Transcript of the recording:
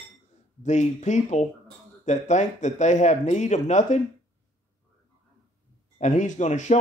the people that think that they have need of nothing, and he's going to show